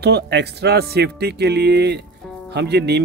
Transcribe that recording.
तो extra safety के लिए हम ये नीम।